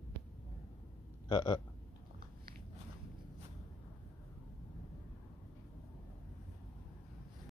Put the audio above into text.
A'a.